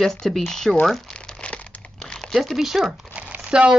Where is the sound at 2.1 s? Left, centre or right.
Centre.